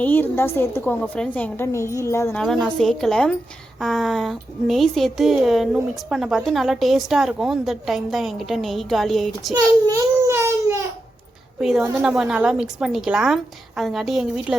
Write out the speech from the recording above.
நெய் இருந்தால் சேர்த்துக்கோங்க ஃப்ரெண்ட்ஸ். என்கிட்ட நெய் இல்லை, அதனால் நான் சேர்க்கலை. நெய் சேர்த்து இன்னும் மிக்ஸ் பண்ண பார்த்து நல்லா டேஸ்ட்டாக இருக்கும். இந்த டைம் தான் என்கிட்ட நெய் காலி ஆகிடுச்சு. இப்போ இதை வந்து நம்ம நல்லா மிக்ஸ் பண்ணிக்கலாம். அதுங்காட்டி எங்கள் வீட்டில்.